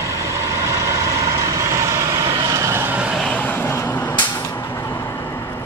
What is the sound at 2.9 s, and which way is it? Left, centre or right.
Vehicle, centre.